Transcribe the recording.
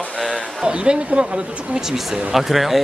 네. 200m만 가면 또 쭈꾸미집 있어요. 아, 그래요? 네.